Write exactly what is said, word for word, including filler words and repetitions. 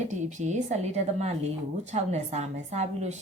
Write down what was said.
ဒီအဖြေဆယ့်လေးဒသမလေးကိုခြောက်နဲ့စားမယ်စားပြီးလို့